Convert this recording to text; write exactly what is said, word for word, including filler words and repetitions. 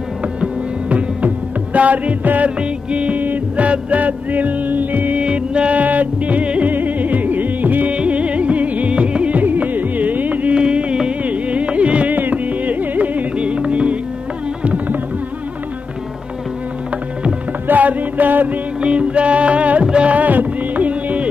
Dari dari gida dilli nadi. Dari dari gida.